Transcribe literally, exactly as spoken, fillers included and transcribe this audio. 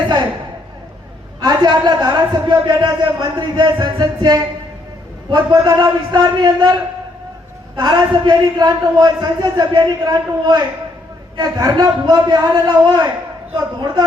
સાહેબ, આજે આટલા ધારાસભ્યો બેઠા છે, મંત્રી છે, સંસદ છે, પોતપોતાના વિસ્તારની અંદર ધારાસભ્યની ગ્રાન્ટ હોય, સંસદ સભ્યની ગ્રાન્ટ હોય, એ ઘરના ભુવા બેહાડેલા હોય તો ધોળતા.